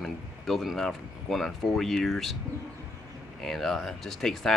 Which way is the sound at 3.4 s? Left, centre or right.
Centre.